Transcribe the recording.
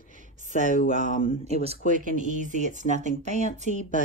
So it was quick and easy. It's nothing fancy, but